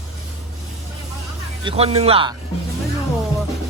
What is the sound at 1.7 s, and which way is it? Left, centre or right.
Speech, centre.